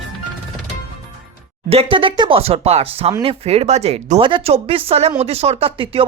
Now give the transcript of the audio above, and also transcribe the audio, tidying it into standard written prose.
দেখতে দেখতে বছর পার, সামনে ফের বাজেট। 2024 সালে মোদী সরকার তৃতীয়।